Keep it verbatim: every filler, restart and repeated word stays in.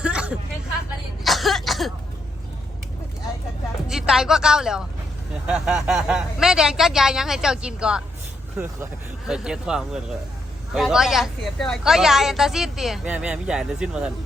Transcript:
จิตายกว่าเก้าแล้ว แม่แดงจักยายังให้เจ้ากินก่อน ไปเจ็ดท้องเพื่อนก็ไป ก็ยาก็ยาแอนตาซินตี แม่แม่พี่ใหญ่เลยสิ้นมาทัน